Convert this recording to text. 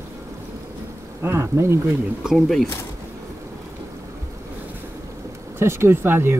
Ah, main ingredient, corned beef. Tesco's value.